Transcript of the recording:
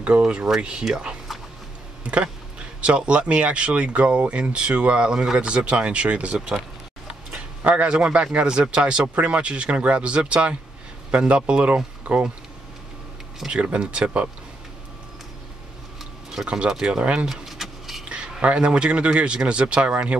Goes right here. Okay, so let me actually go into, let me go get the zip tie and show you the zip tie. All right guys, I went back and got a zip tie. So pretty much you're just going to grab the zip tie, bend up a little, go. I'm just going to bend the tip up so it comes out the other end. All right, and then what you're going to do here is you're going to zip tie around here.